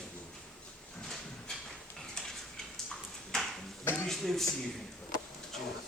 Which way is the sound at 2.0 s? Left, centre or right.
Centre.